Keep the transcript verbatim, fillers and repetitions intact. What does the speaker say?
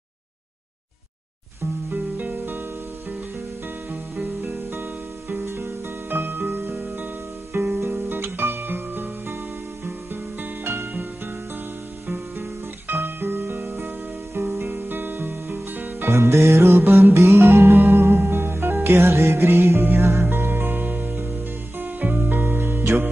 Quando ero bambino, che allegria.